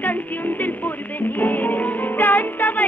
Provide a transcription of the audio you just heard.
Canción del porvenir. Cantaba.